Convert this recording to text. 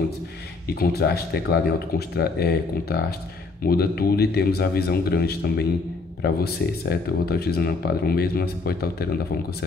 E contraste, teclado em alto contraste, muda tudo e temos a visão grande também para você, certo? Eu vou estar utilizando o padrão mesmo, mas você pode estar alterando da forma que você.